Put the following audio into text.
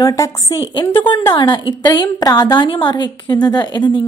Taxi എന്തുകൊണ്ടാണ് ഇത്രയും പ്രാധാന്യം അർഹിക്കുന്നത് എന്ന്.